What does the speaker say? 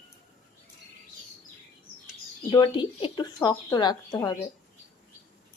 ডোটি একটু শক্ত রাখতে হবে।